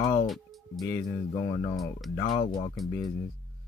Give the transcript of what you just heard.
Dog business going on, dog walking business.